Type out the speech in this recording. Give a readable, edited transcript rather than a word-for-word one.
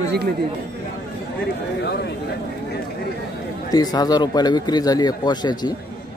30,000 रुपयाला विक्री झाली आहे कोशाची.